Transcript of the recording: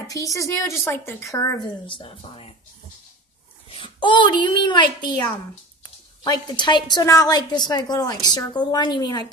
The piece is new, just like the curves and stuff on it. Oh, do you mean like the type, so not like this like little like circled one, you mean like